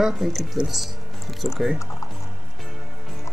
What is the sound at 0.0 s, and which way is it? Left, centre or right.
Speech, centre.